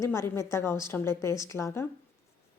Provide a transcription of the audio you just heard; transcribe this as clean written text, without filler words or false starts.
మరి మెత్తగా అవసరం లేదు, పేస్ట్ లాగా.